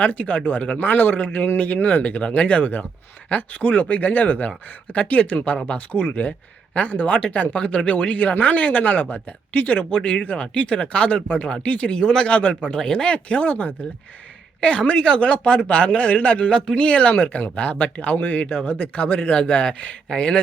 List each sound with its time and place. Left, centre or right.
0.0 s speech: left
9.9 s speech: left
12.0 s a man's voice: centre
12.3 s speech: left
12.7 s speech: centre; by 19.3 s left
19.3 s speech: centre